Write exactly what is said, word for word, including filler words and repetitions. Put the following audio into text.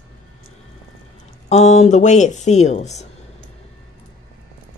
Um, the way it feels.